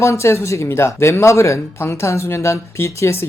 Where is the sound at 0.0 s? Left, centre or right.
Left.